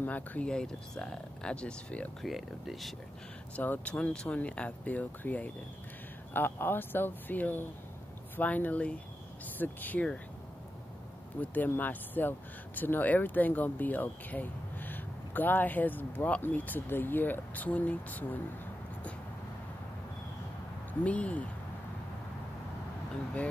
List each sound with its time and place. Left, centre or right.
0.0 s speech: centre
2.2 s speech: centre
3.5 s speech: left
11.5 s speech: left
21.0 s speech: centre